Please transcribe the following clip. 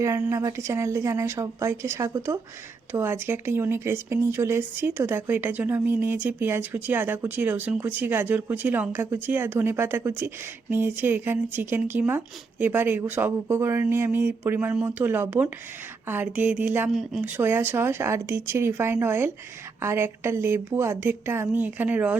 রান্নাবাটি চ্যানেলে জানাই সবাইকে স্বাগত। তো আজকে একটা ইউনিক রেসিপি নিয়ে চলে এসেছি। তো দেখো, এটার জন্য আমি নিয়েছি পেঁয়াজ কুচি, আদা কুচি, রসুন কুচি, গাজর কুচি, লঙ্কা কুচি আর ধনে পাতা কুচি। নিয়েছি এখানে চিকেন কিমা। এবার এগুলো সব উপকরণ নিয়ে আমি পরিমাণ মতো লবণ আর দিয়ে দিলাম সয়া সস, আর দিচ্ছি রিফাইন্ড অয়েল আর একটা লেবু অর্ধেকটা আমি এখানে রস।